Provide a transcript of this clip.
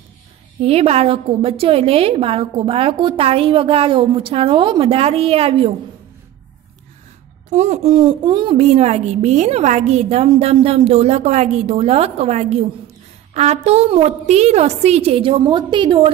હે બાળકો, બચ્ચો એટલે બાળકો, બાળકો તાળી વગાડો, મૂછાળો મદારી આવ્યો. ઉ ઉ ઉ બીન વાગી, બીન વાગી. ધમ ધમ ધમ ઢોલક વાગી, ઢોલક વાગ્યું. આ તો મોટી રસ્સી છે. જો મોટી દોરી.